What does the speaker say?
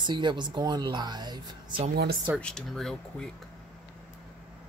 See that was going live. So I'm going to search them real quick.